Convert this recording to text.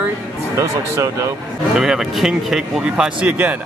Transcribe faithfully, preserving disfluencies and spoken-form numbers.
Those look so dope. Then we have a king cake whoopie pie. See, again,